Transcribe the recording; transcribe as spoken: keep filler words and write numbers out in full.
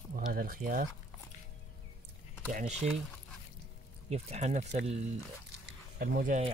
وهذا الخيار، يعني شيء يفتح النفس الموجة.